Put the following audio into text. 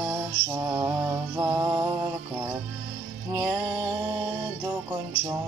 Nasza walka niedokończona.